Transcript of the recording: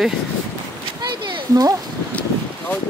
Haide! Nu?